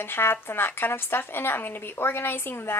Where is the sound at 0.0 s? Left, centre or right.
Left.